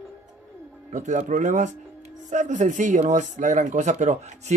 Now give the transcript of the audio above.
No te da problemas. Es algo sencillo, no es la gran cosa, pero sí.